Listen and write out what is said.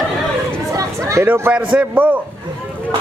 Hidup Persib, Bu.